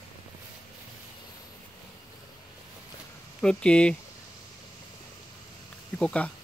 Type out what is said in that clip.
ロッキー、行こうか。